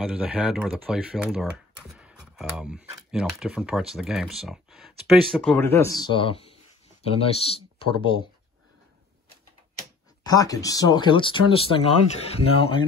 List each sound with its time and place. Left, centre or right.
0.1 s speech: centre
10.2 s speech: centre